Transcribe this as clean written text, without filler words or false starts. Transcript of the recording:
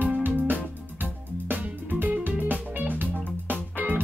(no speech)